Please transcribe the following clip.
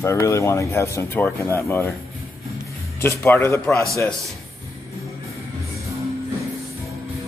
If I really want to have some torque in that motor. Just part of the process.